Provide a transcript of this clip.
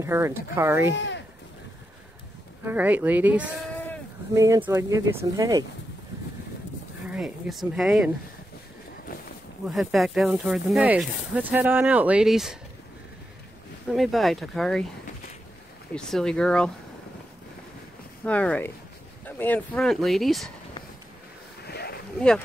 Her and Takari. All right, ladies. Let me in so I can give you some hay. All right, get some hay and we'll head back down toward the milk. Hey, let's head on out, ladies. Let me by, Takari. You silly girl. All right. Let me in front, ladies. Let me up.